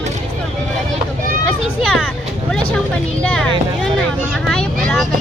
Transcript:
Mag-store mula dito. Kasi siya, wala siyang paninda. Yun na, mga hayop, alaga.